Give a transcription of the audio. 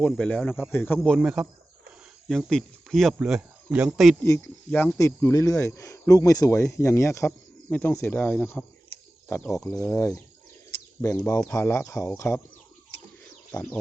ค่นไปแล้วนะครับ เห็นข้างบนไหมครับ ยังติดเพียบเลย ยังติดอีกยังติดอยู่เรื่อยๆ ลูกไม่สวยอย่างเงี้ยครับ ไม่ต้องเสียดายนะครับ ตัดออกเลย แบ่งเบาภาระเขาครับ ตัดออก